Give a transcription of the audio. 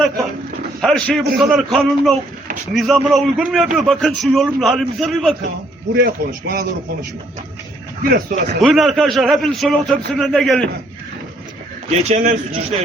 Var. Her şeyi bu kadar kanunla, nizamına uygun mu yapıyor? Bakın şu yolun halimize bir bakın. Tamam. Buraya konuş, bana doğru konuşma. Biraz sonra sen. Buyurun arkadaşlar, hepiniz şöyle otobüsün önüne gelin. Geçenler suç işleri.